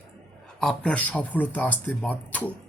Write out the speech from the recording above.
আপনার সফলতা আসতে বাধ্য।